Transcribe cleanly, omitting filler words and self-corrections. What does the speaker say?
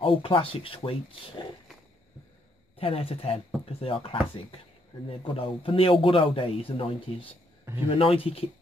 Old classic sweets. 10 out of 10, because they are classic. And they're good old, from the old good old days, the 90s. If you're a 90